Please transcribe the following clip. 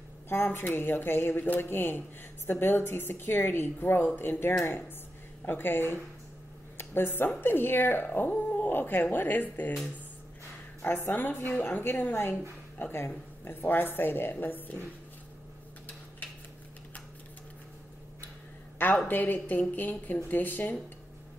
Palm tree, okay, here we go again. Stability, security, growth, endurance, okay. But something here, oh, okay, what is this? Are some of you, I'm getting like, okay, before I say that, let's see. Outdated thinking, conditioned.